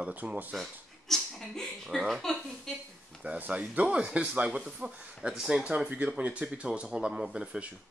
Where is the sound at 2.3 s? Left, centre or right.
Centre.